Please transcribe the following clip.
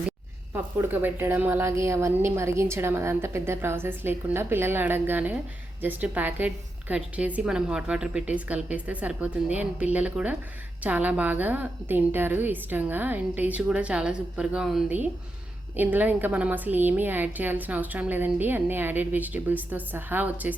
పప్పు ఉడకబెట్టడం, అలాగే అవన్నీ మరిగించడం, అదంతా పెద్ద ప్రాసెస్ లేకుండా పిల్లలు అడగగానే just packet cut చేసి మనం హాట్ వాటర్ పెట్టేసి కలిపేస్తే సరిపోతుంది. అండ్ పిల్లలు కూడా చాలా బాగా తింటారు ఇష్టంగా. అండ్ టేస్ట్ కూడా చాలా సూపర్గా ఉంది. ఇందులో ఇంకా మనం అసలు ఏమీ యాడ్ చేయాల్సిన అవసరం లేదండి, అన్నీ యాడెడ్ వెజిటేబుల్స్తో సహా వచ్చేస్తుంది.